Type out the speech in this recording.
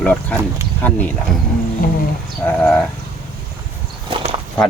รถคันนี้ล่ะ ฝั